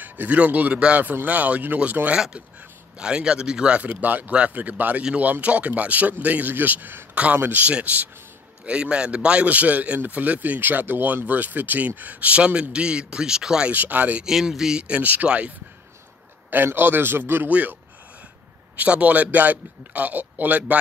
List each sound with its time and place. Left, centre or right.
0.0 s a man's voice: right
3.0 s a man's voice: centre
8.6 s a man's voice: right
13.7 s a man's voice: right
14.2 s speech: centre
14.8 s a man's voice: right
16.4 s a man's voice: right
17.5 s a man's voice: right
18.8 s a man's voice: right